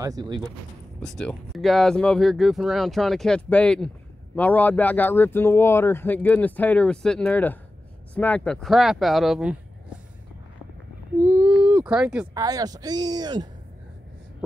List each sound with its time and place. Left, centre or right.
0.0 s speech: centre
1.0 s speech: centre
11.3 s a sound: centre
11.8 s speech: centre
12.4 s speech: centre